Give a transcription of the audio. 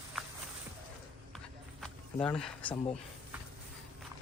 അതാണ് സംഭവം.